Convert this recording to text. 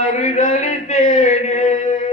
மறுதளித்தேனே.